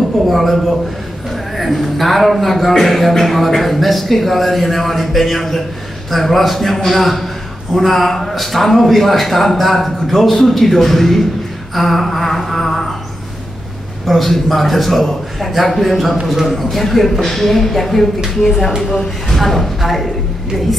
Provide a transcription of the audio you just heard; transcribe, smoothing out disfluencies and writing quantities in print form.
Lebo Národná galéria nemala peniaze, mestské galérie nemali peniaze, tak vlastne ona stanovila štandard, kto sú tí dobrí a prosím, máte slovo. Tak. Ďakujem za pozornosť. Ďakujem pekne za úvod. Áno, a